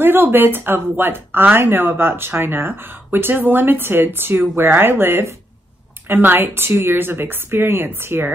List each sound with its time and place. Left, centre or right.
0.0 s speech: right